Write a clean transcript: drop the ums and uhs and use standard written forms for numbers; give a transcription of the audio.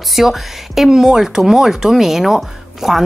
E molto molto meno quando